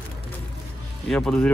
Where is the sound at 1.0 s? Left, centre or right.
Centre.